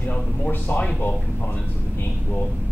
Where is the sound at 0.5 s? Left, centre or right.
Left.